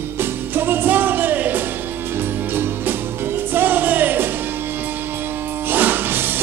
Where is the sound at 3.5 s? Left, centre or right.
Right.